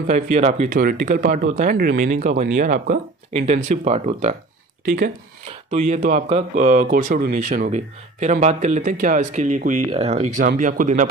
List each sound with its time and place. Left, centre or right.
0.0 s speech: right